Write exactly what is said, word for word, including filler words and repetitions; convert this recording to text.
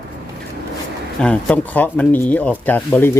อ่าต้องเคาะมันหนีออกจากบริเว